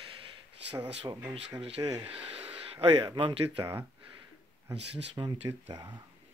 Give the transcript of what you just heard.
So that's what Mum's going to do. Oh yeah, Mum did that. And since Mum did that,